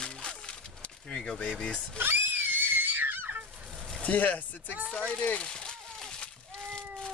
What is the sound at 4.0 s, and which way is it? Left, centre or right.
Speech, left.